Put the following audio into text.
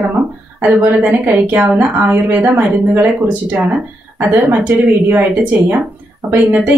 ക്രമം, അതുപോലെ തന്നെ കഴിക്കാവുന്ന ആയുർവേദ മരുന്നുകളെ കുറിച്ചിട്ടാണ്. അത് മറ്റൊരു വീഡിയോ ആയിട്ട് ചെയ്യാം. അപ്പോൾ ഇന്നത്തെ